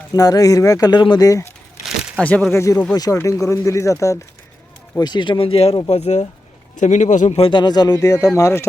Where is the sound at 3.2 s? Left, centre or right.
Left.